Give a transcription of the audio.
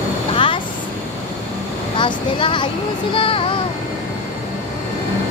Taas. Taas nila. Ayun sila. Oh.